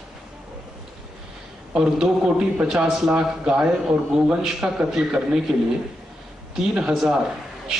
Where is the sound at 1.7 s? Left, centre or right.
Centre.